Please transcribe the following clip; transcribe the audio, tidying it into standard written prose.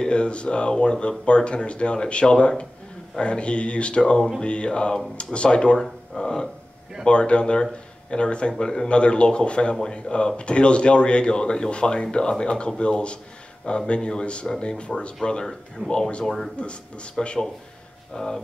Is one of the bartenders down at Shellback, and he used to own the side door bar down there and everything. But another local family, Potatoes Del Riego, that you'll find on the Uncle Bill's menu is named for his brother, who always ordered this special.